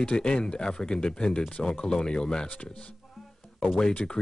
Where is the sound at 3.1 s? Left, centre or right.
Centre.